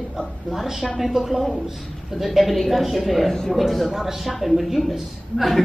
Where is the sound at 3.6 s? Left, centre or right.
Centre.